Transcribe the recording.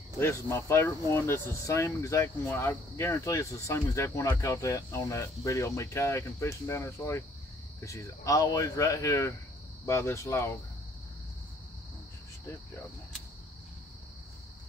This is my favorite one. This is the same exact one. I guarantee it's the same exact one I caught that on that video of me kayaking fishing down this way. Because she's always right here by this log. She stiff job me.